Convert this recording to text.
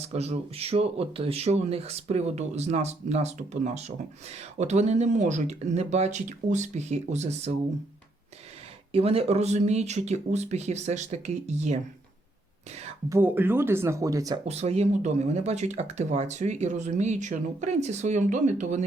Скажу, що у них з приводу наступу нашого. От вони не можуть не бачити успіхи у ЗСУ. І вони розуміють, що ті успіхи все ж таки є. Бо люди знаходяться у своєму домі, вони бачать активацію і розуміють, що, ну, українці в своєму домі, то вони.